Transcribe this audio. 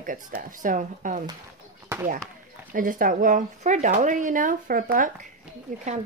Good stuff. So, yeah. I just thought, well, for $1, you know, for $1, you can't.